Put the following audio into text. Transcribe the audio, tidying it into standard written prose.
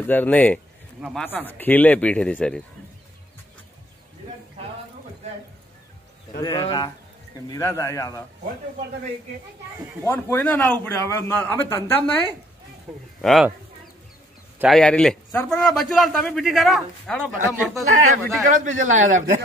હજાર નહીં, માતાના ખીલે પીઠેથી શરીર. મીરાજ આવી આવે. ફોન કોઈને ના ઉપડ્યો. હવે અમે ધંધામાં નહીં. હા, ચાવી હારી લે. સરપંચ બચુલાલ, તમે પીટી કરો. હેડો, બધા મળતા. પીટી કરો જ લાયા હતા.